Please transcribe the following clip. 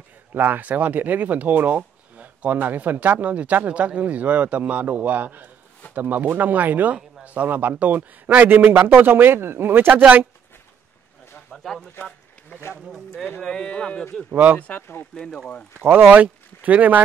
Là sẽ hoàn thiện hết cái phần thô nó. Còn là cái phần chắt nó thì chắt thì chắc cũng chỉ rơi vào tầm độ tầm 4-5 ngày nữa, sau là bắn tôn. Này thì mình bắn tôn xong mới chắt chứ anh? Vâng. Sắt hộp lên được rồi. Có rồi, chuyến ngày mai.